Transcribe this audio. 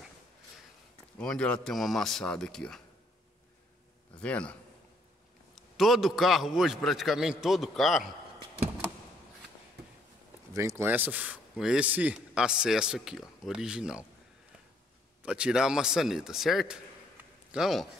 Onde ela tem uma amassada aqui, ó. Tá vendo? Todo carro hoje, praticamente todo carro, vem com esse acesso aqui, ó, original. Pra tirar a maçaneta, certo? Então, ó.